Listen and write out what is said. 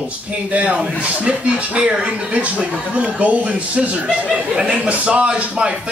Came down and snipped each hair individually with little golden scissors and then massaged my face.